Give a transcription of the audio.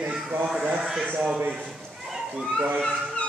May profit us for salvation through Christ.